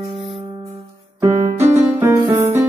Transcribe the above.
(no speech)